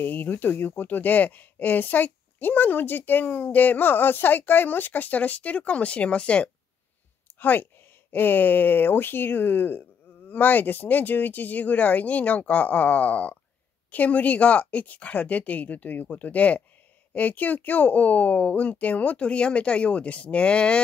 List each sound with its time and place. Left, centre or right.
0.0 s speech: left
7.3 s a woman's voice: left